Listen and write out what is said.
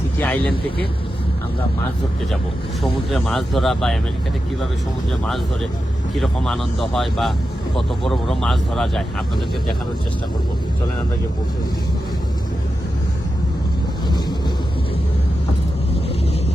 City island থেকে আমরা মাছ ধরতে যাব। সমুদ্রে মাছ ধরা বা আমেরিকাতে কিভাবে সমুদ্রে মাছ ধরে, কীরকম আনন্দ হয় বা কত বড় বড় মাছ ধরা যায়, আপনাদেরকে দেখানোর চেষ্টা করব। চলেন আমরা গিয়ে পৌঁছে।